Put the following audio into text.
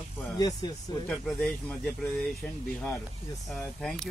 Yes. Uttar Pradesh, Madhya Pradesh and Bihar. Yes. Thank you.